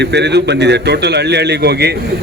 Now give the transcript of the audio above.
ರಿಪೇರಿದು ಬಂದಿದೆ. ಟೋಟಲ್ ಹಳ್ಳಿ ಹಳ್ಳಿಗೆ ಹೋಗಿ.